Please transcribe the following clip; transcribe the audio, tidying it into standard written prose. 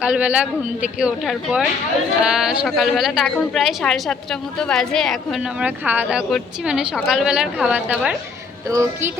সকালবেলা ঘুম থেকে ওঠার পর সকালবেলা তো এখন প্রায় 7:30 মতো বাজে। এখন আমরা খাওয়া দাওয়া করছি, মানে সকালবেলার খাবার দাবার। তো কি।